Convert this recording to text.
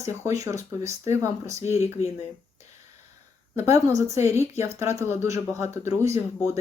Я хочу розповісти вам про свій рік війни. Напевно, за цей рік я втратила дуже багато друзів, бо